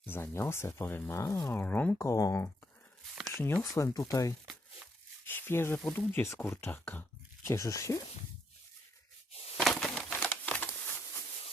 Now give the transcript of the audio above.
Zaniosę, powiem, a żonko, przyniosłem tutaj świeże podudzie z kurczaka. Cieszysz się?